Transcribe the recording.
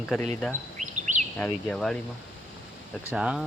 કરી લીધા, આવી ગયા વાડીમાં. દક્ષા.